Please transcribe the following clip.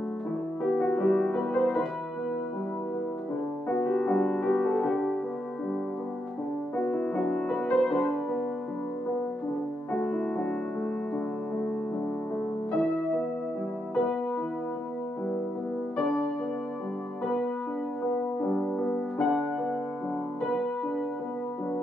(no speech)